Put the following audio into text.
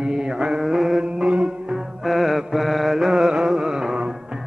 عني أفلا.